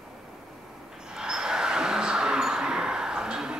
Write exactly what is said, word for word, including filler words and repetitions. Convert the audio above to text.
Please stay clear until the